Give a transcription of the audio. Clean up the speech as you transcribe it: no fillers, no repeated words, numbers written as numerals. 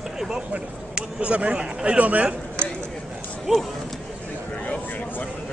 What's up, man? How you doing, man? Woo. There you go. You got any questions?